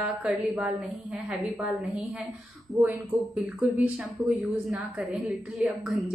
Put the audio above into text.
Curly बाल नहीं है, हैवी बाल नहीं है, वो इनको बिल्कुल भी शैम्पू को यूज़ ना करें। लिटरली आप गंजे।